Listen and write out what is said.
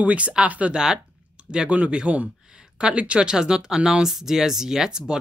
Weeks after that, they're going to be home. Catholic Church has not announced theirs yet, but